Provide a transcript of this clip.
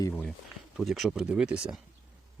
Лівою. Тут, якщо придивитися,